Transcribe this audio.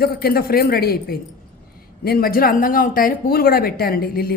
ఇది ఒక కింద ఫ్రేమ్ రెడీ అయిపోయింది. నేను మధ్యలో అందంగా ఉంటాయని పువ్వులు కూడా పెట్టానండి, లిల్లీ.